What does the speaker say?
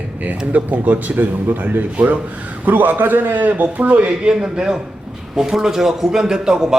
예, 핸드폰 거치대 정도 달려 있고요. 그리고 아까 전에 머플러 얘기했는데요. 머플러 제가 구변됐다고.